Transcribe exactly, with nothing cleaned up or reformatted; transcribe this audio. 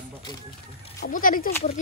Abuta dito.